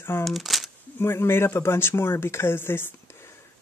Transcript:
Went and made up a bunch more because they